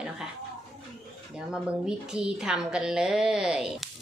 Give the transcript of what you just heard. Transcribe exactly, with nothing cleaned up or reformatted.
เนาะค่ะ เดี๋ยวมาเบิ่งวิธีทำกันเลย